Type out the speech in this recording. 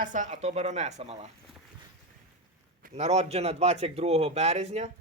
А то баронеса мала. Народжена 22 березня.